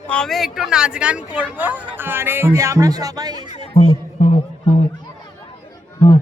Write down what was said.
হবে, একটু নাচ গান করব। আর এই যে আমরা সবাই এসেছি।